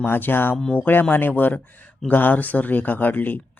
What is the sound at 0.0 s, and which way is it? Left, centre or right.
Speech, left.